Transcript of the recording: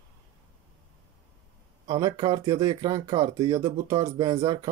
Anakart ya da ekran kartı ya da bu tarz benzer.